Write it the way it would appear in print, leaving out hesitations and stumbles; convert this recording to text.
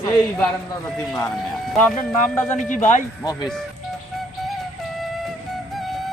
এই বারান্দাটা দিব না আর মিয়া। আপনার নামটা জানি কি ভাই? মফিস।